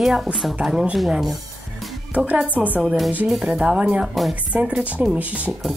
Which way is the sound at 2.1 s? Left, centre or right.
Right.